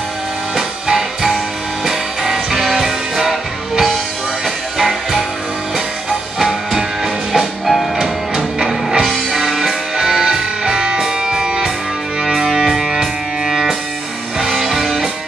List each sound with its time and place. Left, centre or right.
0.6 s music: centre
8.5 s music: centre